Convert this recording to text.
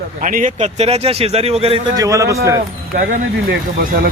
आणि हे कचऱ्याच्या शेजारी वगैरे इथं जेवायला बसले आहेत. जागा नाही दिली आहे का बसायला?